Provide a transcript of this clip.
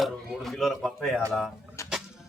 3 కిలోల పప్పు వేయాలా.